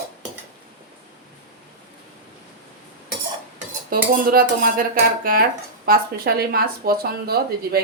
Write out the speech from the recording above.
তো বন্ধুরা, তোমাদের কার কার পাঁচমিশালি মাছ পছন্দ দিদিভাই?